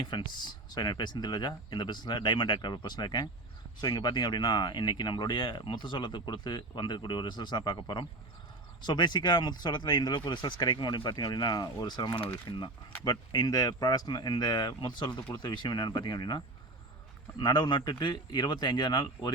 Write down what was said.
Friends, so என்னோட பேர் செந்தில்ராஜா. இந்த பிஸ்னஸில் டைமண்ட் ஆக்டர் பர்சனாக இருக்கேன். ஸோ இங்கே பார்த்திங்க அப்படின்னா இன்றைக்கி நம்மளுடைய முத்துசோளத்துக்கு கொடுத்து வந்திருக்கக்கூடிய ஒரு ரிசல்ட்ஸ் தான் பார்க்க போகிறோம். ஸோ பேசிக்காக முத்துசோளத்தில் இந்தளவுக்கு ரிசல்ட்ஸ் கிடைக்கும் அப்படின்னு பார்த்திங்க அப்படின்னா ஒரு சிரமமான ஒரு விஷயம் தான். பட் இந்த ப்ராடக்ட்ஸ், இந்த முத்துசோளத்துக்கு கொடுத்த விஷயம் என்னென்னு பார்த்திங்க அப்படின்னா, நடவு நட்டுட்டு 25ஆம் நாள் ஒரு